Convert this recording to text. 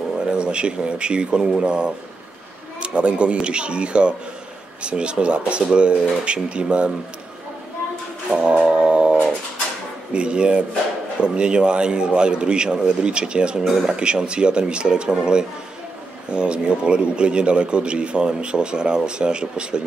Jeden z našich nejlepších výkonů na venkovních hřištích a myslím, že jsme v zápase byli lepším týmem a jedině proměňování, zvlášť ve druhé třetině jsme měli mraky šancí a ten výsledek jsme mohli z mýho pohledu uklidnit daleko dřív a nemuselo se hrát vlastně až do poslední.